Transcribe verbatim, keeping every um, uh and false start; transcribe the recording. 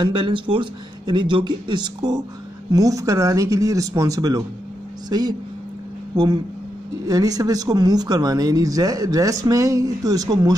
Unbalance force यानी जो कि इसको मूव कराने के लिए रिस्पॉन्सिबल हो, सही है। वो यानी सिर्फ इसको मूव करवाना है, यानी रेस्ट में तो इसको।